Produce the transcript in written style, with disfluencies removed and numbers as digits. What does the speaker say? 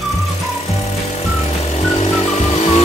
(no speech)